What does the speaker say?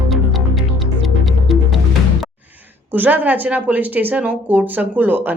ગુજરાત રાજ્યના પોલીસ સ્ટેશનો, કોર્ટ સંકુલો.